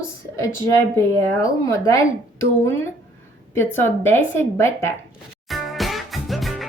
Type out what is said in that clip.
JBL модель Tune 510 BT.